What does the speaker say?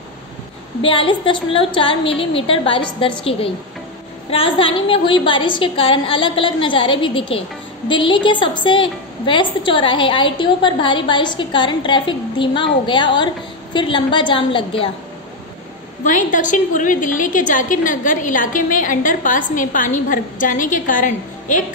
42.4 millimetre बारिश दर्ज की गई। राजधानी में हुई बारिश के कारण अलग अलग नज़ारे भी दिखे। दिल्ली के सबसे व्यस्त चौराहे ITO पर भारी बारिश के कारण ट्रैफिक धीमा हो गया और फिर लंबा जाम लग गया। वहीं दक्षिण पूर्वी दिल्ली के जाकिर नगर इलाके में अंडरपास में पानी भर जाने के कारण एक